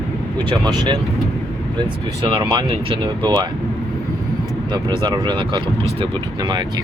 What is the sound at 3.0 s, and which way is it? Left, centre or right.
Speech, right.